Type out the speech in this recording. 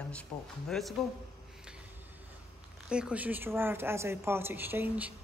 MSport convertible. Vehicle's just arrived as a part exchange.